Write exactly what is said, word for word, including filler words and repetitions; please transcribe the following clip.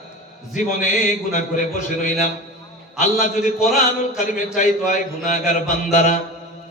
জীবনে গুনাহ করে বসে রইলাম। আল্লাহ যদি কোরআনুল কারিমে চাইতো, আয় গুনাহগার বান্দারা।